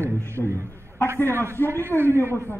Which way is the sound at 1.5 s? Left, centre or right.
Left.